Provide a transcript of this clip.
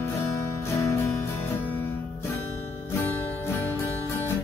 (no speech)